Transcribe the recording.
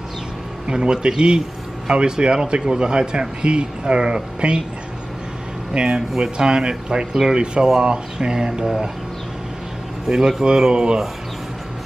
And with the heat, obviously I don't think it was a high temp heat or paint, and with time it like literally fell off, and they look a little